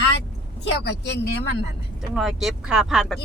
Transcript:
เที่ยวกับเก่งเนี่ยมันน่ะ จังหน่อยเก็บค่าผ่านแบบ